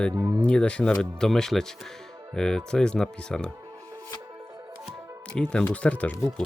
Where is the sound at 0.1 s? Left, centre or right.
Right.